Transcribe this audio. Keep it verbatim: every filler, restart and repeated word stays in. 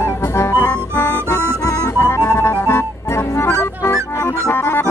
(no speech)